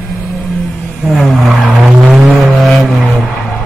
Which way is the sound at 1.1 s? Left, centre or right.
Centre.